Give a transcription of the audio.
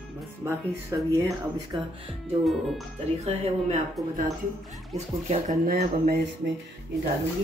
बस बाकी सब ये है। अब इसका जो तरीक़ा है वो मैं आपको बताती हूँ इसको क्या करना है। अब मैं इसमें ये डालूँगी।